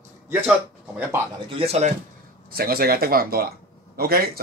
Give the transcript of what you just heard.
217同埋18嗱，你叫17咧，成個世界得翻咁多啦。OK。